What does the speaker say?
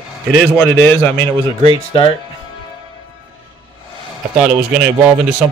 It is what it is. I mean, it was a great start. I thought it was going to evolve into something.